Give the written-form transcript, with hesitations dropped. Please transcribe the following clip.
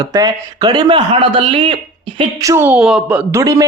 ಕಡಿಮೆ ಹಣದಲ್ಲಿ ಹೆಚ್ಚು ದುಡಿಮೆ.